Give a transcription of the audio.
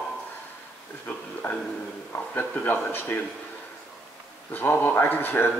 Es wird ein auch Wettbewerb entstehen. Das war aber eigentlich ein